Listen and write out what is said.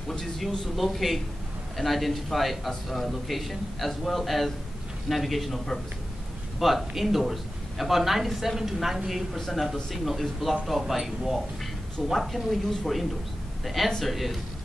Which is used to locate and identify a location as well as navigational purposes. But indoors, about 97 to 98% of the signal is blocked off by walls. So what can we use for indoors? The answer is